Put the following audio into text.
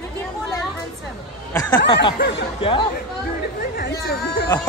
Beautiful and handsome. क्या? Beautiful, handsome.